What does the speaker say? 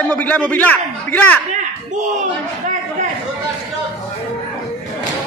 Mo bigla, mo bigla! Bigla! Boom! Go ahead, go ahead.